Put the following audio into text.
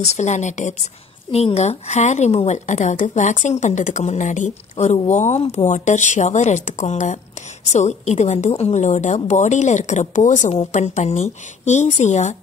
யூஸ்ஃபுல்லான டிப்ஸ். நீங்கள் hair removal, அதாவது வேக்சிங் பண்ணுறதுக்கு முன்னாடி ஒரு warm water shower எடுத்துக்கோங்க. ஸோ இது வந்து உங்களோட பாடியில் இருக்கிற போர்ஸை ஓப்பன் பண்ணி ஈஸியாக